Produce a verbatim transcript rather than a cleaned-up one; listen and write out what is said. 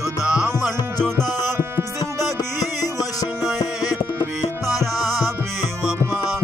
जुदा मन जुदा जिंदगी वश नए बेतारा बेवफा।